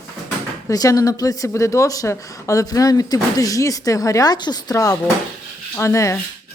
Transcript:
Звичайно, на плитці буде довше, але принаймні ти будеш їсти гарячу страву, а не.